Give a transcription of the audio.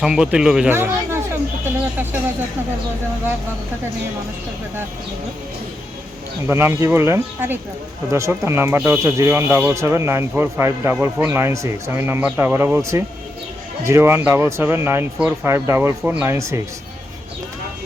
সম্পত্তির লোভে যাবেন? না না না, সম্পত্তি লোভে তার সেবা যত্ন করবো, যে আমার বাবুটাকে নিয়ে মানুষ করবে, দায়িত্ব নেবো। আপনার নাম কি বললেন? আরিফা। তো দর্শক, তার নাম্বারটা হচ্ছে 01779454496। আমি নাম্বারটা আবারও বলছি, 01779454496।